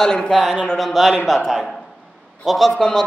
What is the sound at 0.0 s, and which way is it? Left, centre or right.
Speech, centre.